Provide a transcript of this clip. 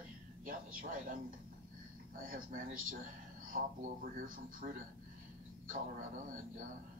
Yeah, that's right. I have managed to hobble over here from Fruita, Colorado, and